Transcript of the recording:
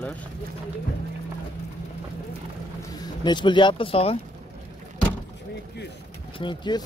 Nechi pul deyapmiz, tog'a? 3200. 3200.